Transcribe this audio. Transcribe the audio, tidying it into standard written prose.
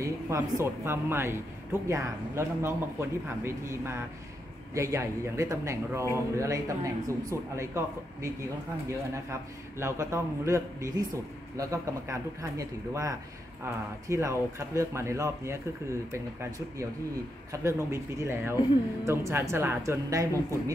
ความสดความใหม่ทุกอย่างแล้วน้องๆบางคนที่ผ่านเวทีมา ใหญ่ๆ อย่างได้ตำแหน่งรอง หรืออะไรตำแหน่งสูงสุดอะไรก็ดีกรีค่อนข้างเยอะนะครับ เราก็ต้องเลือกดีที่สุด แล้วก็กรรมการทุกท่านเนี่ยถือได้ว่าที่เราคัดเลือกมาในรอบนี้ก็คือเป็นกรรมการชุดเดียวที่คัดเลือกน้องบินปีที่แล้ว ตรงชาญฉลาดจนได้มงกุฎ